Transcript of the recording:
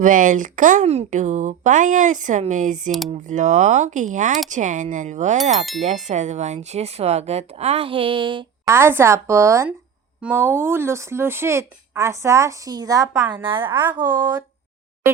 Welcome to Payal's amazing vlog. ह्या चॅनलवर आपल्या सर्वांचे स्वागत आहे. आज आपण मऊ लुसलुशीत असा शिरा पाहणार आहोत.